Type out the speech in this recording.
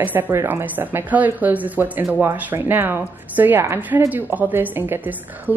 I separated all my stuff. My colored clothes is what's in the wash right now. So yeah, I'm trying to do all this and get this clean.